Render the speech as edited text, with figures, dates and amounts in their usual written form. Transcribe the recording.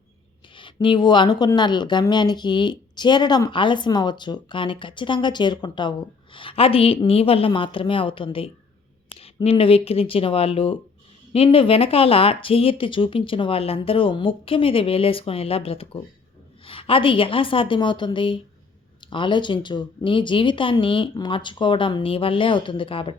నీవు అనుకున్న గమ్యానికి చేరడం ఆలస్యం అవ్వచ్చు, కానీ ఖచ్చితంగా చేరుకుంటావు. అది నీ వల్ల మాత్రమే అవుతుంది. నిన్ను వెక్కిరించిన వాళ్ళు, నిన్ను వెనకాల చెయ్యెత్తి చూపించిన వాళ్ళందరూ ముఖ్య మీద వేలేసుకునేలా బ్రతుకు. అది ఎలా సాధ్యమవుతుంది? ఆలోచించు. నీ జీవితాన్ని మార్చుకోవడం నీ వల్లే అవుతుంది కాబట్టి.